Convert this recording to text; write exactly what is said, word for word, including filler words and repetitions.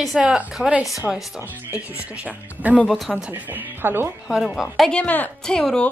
Jeg ser, hva var det jeg sa i stad? Jeg husker ikke. Jeg må bare ta en telefon. Hallo? Ha det bra. Jeg er med Theodor.